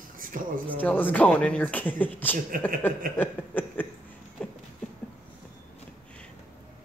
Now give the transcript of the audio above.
Stella's going in your cage.